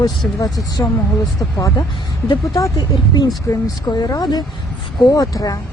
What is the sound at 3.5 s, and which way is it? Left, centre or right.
Speech, left.